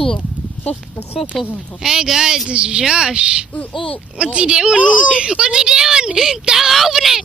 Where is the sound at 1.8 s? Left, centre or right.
Centre.